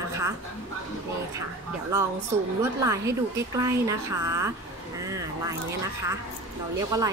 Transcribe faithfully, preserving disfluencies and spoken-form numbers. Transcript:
นะคะ นี่ค่ะ เดี๋ยวลองซูมลวดลายให้ดูใกล้ๆนะคะอ่าลายนี้นะคะ เราเรียกว่าลาย